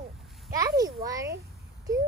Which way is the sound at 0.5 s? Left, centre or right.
Centre.